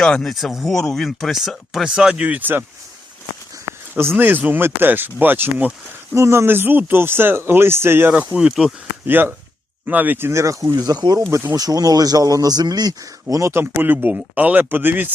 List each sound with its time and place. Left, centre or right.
0.0 s speech: centre; by 2.6 s right
3.9 s speech: right
6.1 s speech: right
8.3 s speech: centre
9.0 s speech: right
13.3 s speech: right
13.7 s speech: right